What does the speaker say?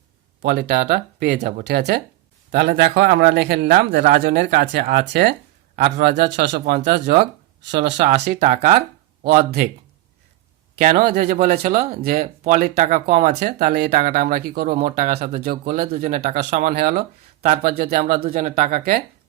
পলির টাকাটা পেয়ে যাব, ঠিক আছে? তাহলে দেখো, আমরা লিখে নিলাম যে রাজনের কাছে আছে 18,650 যোগ 1680 টাকার অর্ধেক। কেন? যে যে বলেছিল যে পলির টাকা কম আছে, তাহলে এই টাকাটা আমরা কি করব? মোট টাকার সাথে যোগ করলে দুজনের টাকা সমান হয়ে গেল। তারপর যদি আমরা দুজনের টাকাকে